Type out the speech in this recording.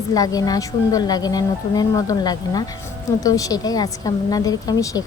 লাগে না, সুন্দর লাগে না, নতুনের মতন লাগে না। তো সেটাই আজকে আপনাদেরকে আমি।